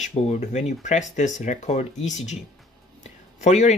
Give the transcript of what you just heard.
Dashboard when you press this record ECG. For your